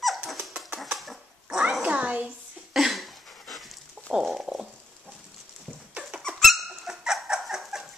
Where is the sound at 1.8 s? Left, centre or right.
Right.